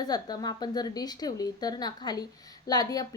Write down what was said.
जातं. मग आपण जर डिश ठेवली तर ना खाली लादी आपली.